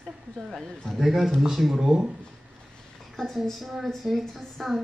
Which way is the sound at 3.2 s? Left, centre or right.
Centre.